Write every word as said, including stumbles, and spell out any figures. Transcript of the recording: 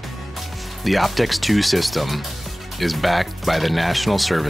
The Optex two system is backed by the National Service.